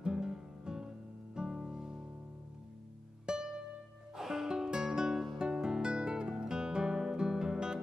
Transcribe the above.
(no speech)